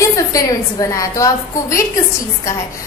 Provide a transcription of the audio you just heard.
15 minutes बनाया, तो आपको वेट किस चीज का है।